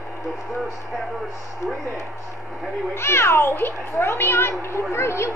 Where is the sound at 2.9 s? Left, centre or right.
Left.